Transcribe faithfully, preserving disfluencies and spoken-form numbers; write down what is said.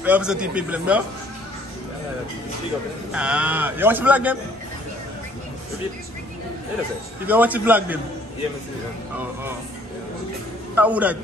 You have to people, bro? Yeah, big up, Ah, you watch the vlog them? Repeat. If you watch the vlog them? Yeah, I see them. Oh, oh. How would that?